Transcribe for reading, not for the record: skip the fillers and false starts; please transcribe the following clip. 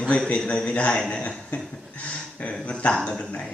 ไม่เป็นไปไม่ได้นะ มันต่างกันตรงไหน